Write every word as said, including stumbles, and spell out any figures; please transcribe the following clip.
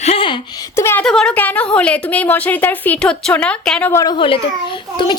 হ্যাঁ, তুমি এত বড় কেন হলে? তুমি এই মশারিতে আর ফিট হচ্ছ না, কেন বড় হলে তো তুমি?